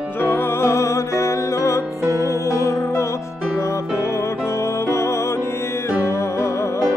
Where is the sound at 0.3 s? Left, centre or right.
Left.